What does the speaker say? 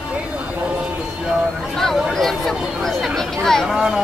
ஒரு நிமிஷம் 30 செகண்டுக்கு.